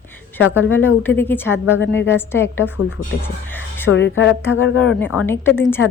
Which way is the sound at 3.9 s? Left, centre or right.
Left.